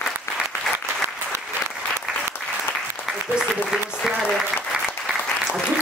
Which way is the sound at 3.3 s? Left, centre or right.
Centre.